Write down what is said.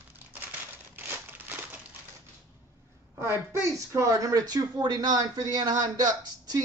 All right, base card number 249 for the Anaheim Ducks,